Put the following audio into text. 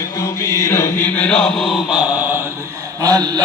তুমি রহিম রহমান আল্লাহ।